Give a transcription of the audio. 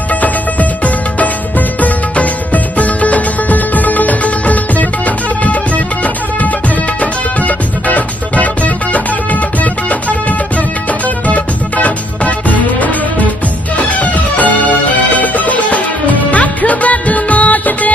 اکھ بدمعاش۔